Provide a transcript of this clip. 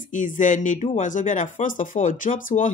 Is Nedu Wazobia that first of all dropped what